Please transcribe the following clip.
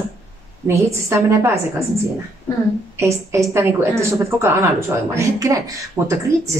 Niin itse sitä menee pää sekaisin siinä. Ei sitä niinku, että jos rupeat koko ajan analysoimaan, hetkinen, mutta kriittisesti.